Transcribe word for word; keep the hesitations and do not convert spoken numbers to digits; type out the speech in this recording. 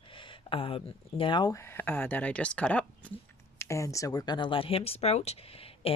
um, now uh, that I just cut up. And so we're gonna let him sprout.